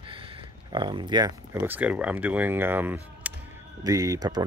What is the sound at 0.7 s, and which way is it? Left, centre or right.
Speech, centre.